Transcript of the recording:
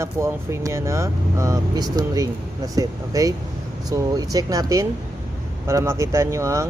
Po ang free niya na piston ring na set. Okay? So, i-check natin para makita nyo ang